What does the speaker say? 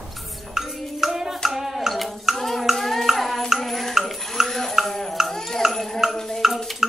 Three little L's, four little Y's, and six little L's, seven little Eight.